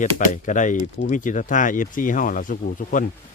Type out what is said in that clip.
ฮ็ดไปก็ได้ผู้มีจิตศรัทธา FC เฮาล่ะสุผู้สุคน